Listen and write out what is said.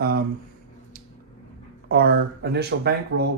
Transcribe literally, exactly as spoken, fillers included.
Um, our initial bankroll.